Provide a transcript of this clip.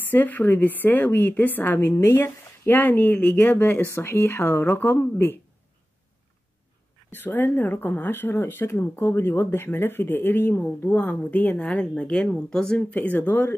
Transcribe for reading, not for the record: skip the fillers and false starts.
0 بتساوي 9 من 100، يعني الإجابة الصحيحة رقم ب. السؤال رقم 10، الشكل المقابل يوضح ملف دائري موضوع عموديا على المجال منتظم، فإذا دار.